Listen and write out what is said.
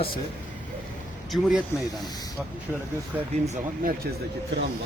Burası Cumhuriyet Meydanı. Bakın şöyle gösterdiğim zaman merkezdeki tramvay.